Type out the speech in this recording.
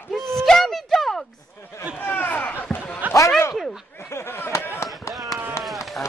You scabby dogs! Thank you.